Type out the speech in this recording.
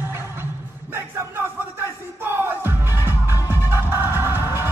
Make some noise for the Desi Boys!